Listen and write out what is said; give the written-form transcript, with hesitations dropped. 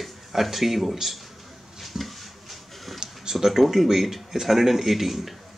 at 3 volts. So the total weight is 118.